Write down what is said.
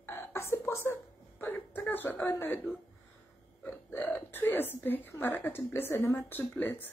Asi pose takazvara vana vedu 2 years back, Mwari akatiblessa nematriplets.